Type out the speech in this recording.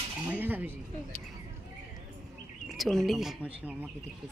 ମଜା ଲାଗୁଛି। ଚଣ୍ଡୀ। ମାମାକେ ଦେଖି।